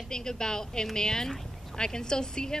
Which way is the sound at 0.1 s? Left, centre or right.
Centre.